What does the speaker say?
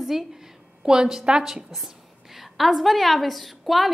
E quantitativas. As variáveis